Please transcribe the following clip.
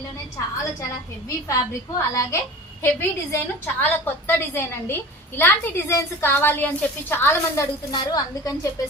చాలా చాలా heavy fabric, అలాగే హెవీ డిజైన్, చాలా కొత్త డిజైన్ అండి. ఇలాంటి డిజైన్స్ కావాలి అని చెప్పి చాలా మంది అడుగుతున్నారు. అందుకని చెప్పేసి.